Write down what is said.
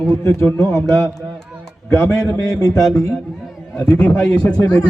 মুহূর্তের জন্য আমরা গ্রামের মেয়ে মিতালি দিদিভাই এসেছে।